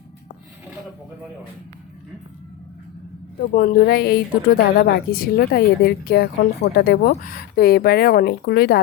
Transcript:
তো বন্ধুরা, এই দুটো দাদা বাকি ছিল, তাই এদেরকে এখন ফোঁটা দেব। তো এবারে অনেকগুলোই দাদা।